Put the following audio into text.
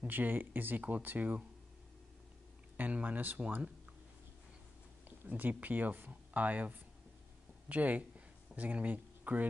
J is equal to n minus 1. Dp of I of j is going to be grid.